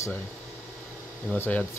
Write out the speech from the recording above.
thing. Unless I had